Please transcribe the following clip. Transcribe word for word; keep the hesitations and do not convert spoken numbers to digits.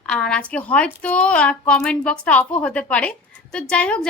আর আজকে হয়তো কমেন্ট বক্সটা অফও হতে পারে। তো যাই হোক।